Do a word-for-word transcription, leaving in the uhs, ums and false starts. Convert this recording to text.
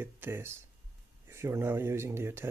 At this. If you're now using the attachment.